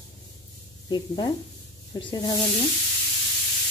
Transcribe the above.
एक बार फिर से धागा लिया।